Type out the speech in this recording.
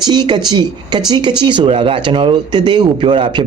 ချီကချီကချီကချီဆိုတာကကျွန်တော်တို့တေးသေးကိုပြောတာဖြစ်။